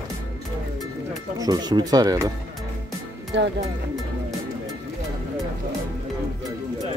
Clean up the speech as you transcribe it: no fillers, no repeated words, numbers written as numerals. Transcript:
Что, Швейцария, да? Да.